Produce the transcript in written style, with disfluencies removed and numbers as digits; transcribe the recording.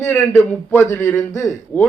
12:30